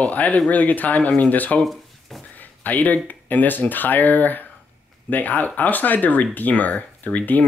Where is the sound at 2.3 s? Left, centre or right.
Left.